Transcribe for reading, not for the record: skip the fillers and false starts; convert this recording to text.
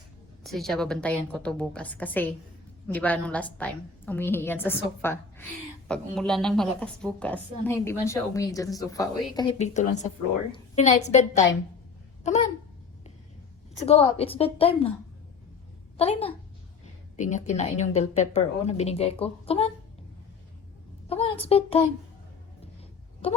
Si Java, bantayan ko to bukas kasi, di ba nung last time, umihi yan sa sofa. Pag umulan ng malakas bukas, sana hindi man siya umihi dyan sa sofa. Uy, kahit dito lang sa floor. Rina, it's bedtime. Come on. Let's go up. It's bedtime na. Dali na. Hindi niya kinain yung bell pepper, oh, na binigay ko. Come on. Come on, it's bedtime. Come.